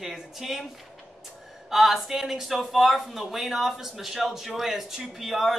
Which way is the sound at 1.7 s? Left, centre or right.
Centre.